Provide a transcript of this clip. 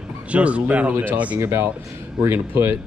We're literally talking about we're gonna put